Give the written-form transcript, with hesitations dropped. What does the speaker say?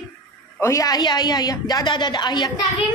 Oh iya, iya, iya, iya. Ja, ja, ja, ja, iya.